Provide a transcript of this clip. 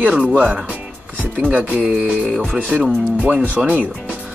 Lugar que se tenga que ofrecer un buen sonido.